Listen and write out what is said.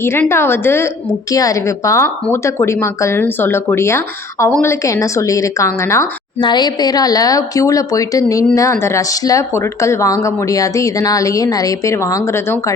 இரண்டாவது முக்கிய அறிவிப்பாக மூத்த குடிமக்கள்னு சொல்லக்கூடிய அவங்களுக்கு என்ன சொல்லியிருக்காங்கன்னா, நிறைய பேரால் க்யூவில் போயிட்டு நின்று அந்த ரஷ்ஷில் பொருட்கள் வாங்க முடியாது. இதனாலேயே நிறைய பேர் வாங்குறதும்.